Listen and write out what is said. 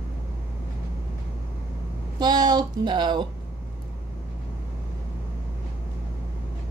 Well, no.